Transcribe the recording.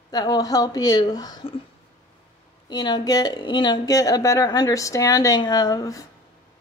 That will help you, get a better understanding of